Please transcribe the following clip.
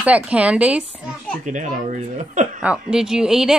Is that candies? I took it out already though. Oh, did you eat it?